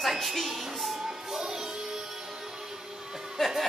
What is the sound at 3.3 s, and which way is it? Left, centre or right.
Music, centre.